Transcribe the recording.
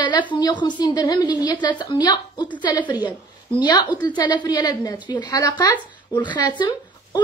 3150 درهم اللي هي 303,000 ريال، 103,000 ريال البنات. فيه الحلقات والخاتم.